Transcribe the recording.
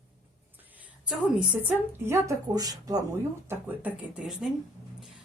Цього місяця я також планую такий тиждень.